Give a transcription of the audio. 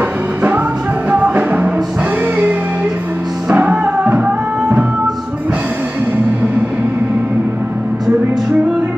Don't you know it's sweet, so sweet to be truly.